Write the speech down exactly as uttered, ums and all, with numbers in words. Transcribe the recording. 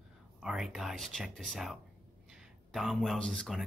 All right, guys, check this out. Don Wells is gonna